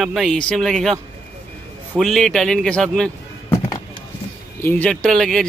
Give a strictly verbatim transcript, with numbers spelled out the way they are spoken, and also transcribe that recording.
अपना ई C M लगेगा fully Italian के साथ में, इंजेक्टर लगेगा।